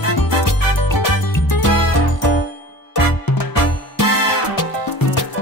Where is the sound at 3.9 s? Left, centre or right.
Left.